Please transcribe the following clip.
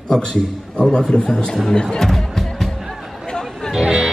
Actie. Allemaal even de vuist in de lucht.